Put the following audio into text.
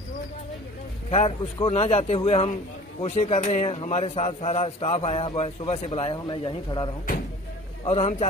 खैर, उसको ना जाते हुए हम कोशिश कर रहे हैं। हमारे साथ सारा स्टाफ आया हुआ है, सुबह से बुलाया हूँ, मैं यहीं खड़ा रहा हूँ और हम।